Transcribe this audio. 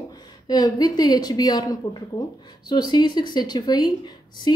With ஹெச்பிஆர்னு போட்டிருக்கோம். So C6H5 C.